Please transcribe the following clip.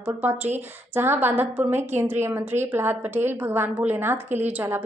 पहुंचे, जहां बांदकपुर में केंद्रीय मंत्री प्रहलाद पटेल भगवान भोलेनाथ के लिए जलाभिषेक।